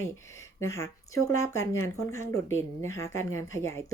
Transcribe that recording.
นะคะ โชคลาภการงานค่อนข้างโดดเด่นนะคะ การงานขยาย